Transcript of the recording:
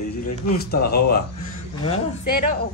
Le gusta la jova. ¿Ah? Cero o